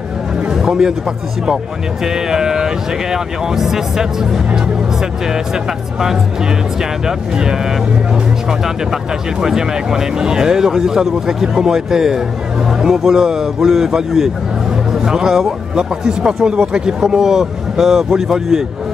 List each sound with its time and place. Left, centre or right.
0.5 s a sound: centre
2.0 s speech: centre
6.8 s speech: centre